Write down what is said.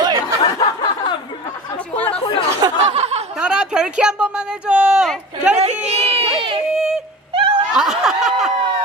별아, 별키 한 번만 해줘. 별키.